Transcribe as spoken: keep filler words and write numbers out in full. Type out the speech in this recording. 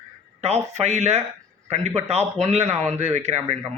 Top ஃபைவ்ல கண்டிப்பாக top ஒன்னில் நான் வந்து வைக்கிறேன் அப்படின்ற.